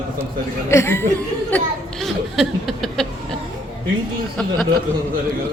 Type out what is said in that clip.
സംസാരിക്കാം. ഇംഗ്ലീഷിൽ രണ്ടു വാക്ക് സംസാരിക്കാം.